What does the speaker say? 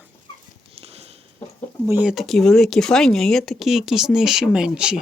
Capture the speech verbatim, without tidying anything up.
Бо є такі великі файні, а є такі якісь нижчі, менші.